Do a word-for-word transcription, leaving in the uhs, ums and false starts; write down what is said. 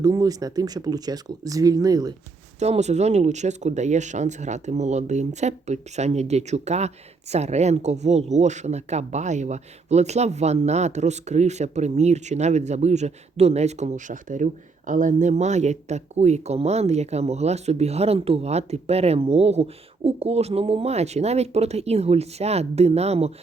Задумались над тим, щоб Луческу звільнили. В цьому сезоні Луческу дає шанс грати молодим. Це підписання Дячука, Царенко, Волошина, Кабаєва, Владислав Ванат розкрився, Примір, чи навіть забив вже донецькому Шахтарю. Але немає такої команди, яка могла собі гарантувати перемогу у кожному матчі, навіть проти Інгульця, Динамо.